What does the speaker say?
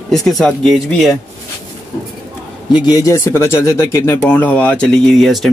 इसके साथ गेज भी है, ये गेज है, इससे पता चल सकता है कितने पाउंड हवा चली गई है इस टाइम।